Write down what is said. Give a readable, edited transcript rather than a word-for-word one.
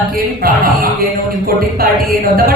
ಕೇಳಿದ ಪಾರ್ಟಿ ಏನು, ನೀವು ಕೊಟ್ಟಿದ್ದ ಪಾರ್ಟಿ ಏನು ಅಂತ.